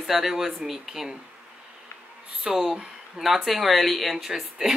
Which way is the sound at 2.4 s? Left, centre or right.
Centre.